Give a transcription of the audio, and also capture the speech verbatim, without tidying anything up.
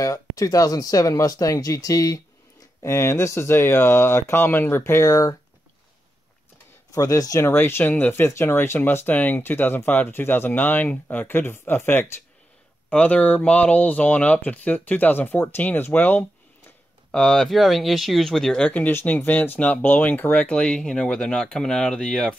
two thousand seven Mustang G T, and this is a, uh, a common repair for this generation, the fifth generation Mustang, two thousand five to two thousand nine, uh, could affect other models on up to two thousand fourteen as well. Uh, if you're having issues with your air conditioning vents not blowing correctly, you know, where they're not coming out of the uh,